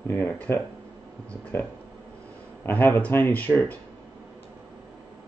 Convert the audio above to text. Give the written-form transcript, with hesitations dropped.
You got a cut. There's a cut. I have a tiny shirt.